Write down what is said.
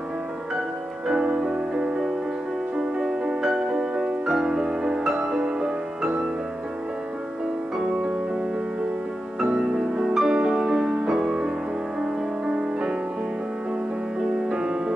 (no speech)